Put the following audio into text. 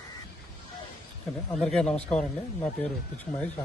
అందరికీ నమస్కారం అండి. నా పేరు పిచ్చి మహేష్.